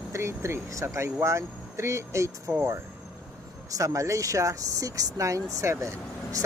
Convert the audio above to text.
33. Sa Taiwan, 384. Sa Malaysia, 697. Sa